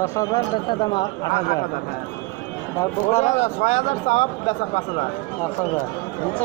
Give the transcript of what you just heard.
10,000 বেচা দাম 8,000। 6,000 চাওয়া, বেচা 5,000। 5,000। নিচে।